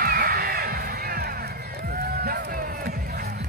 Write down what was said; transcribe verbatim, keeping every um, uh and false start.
Jatuh.